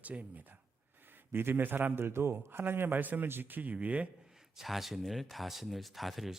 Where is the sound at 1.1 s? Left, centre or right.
Right.